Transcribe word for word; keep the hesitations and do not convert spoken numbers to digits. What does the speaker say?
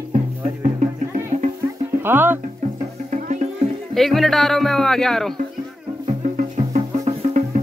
हाँ एक मिनट आ रहा हूँ मैं, आगे आ रहा हूँ।